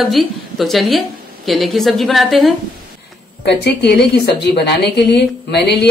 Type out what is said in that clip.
सब्जी। तो चलिए केले की सब्जी बनाते हैं। कच्चे केले की सब्जी बनाने के लिए मैंने लिया।